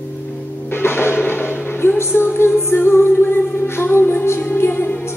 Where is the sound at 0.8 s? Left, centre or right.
Left.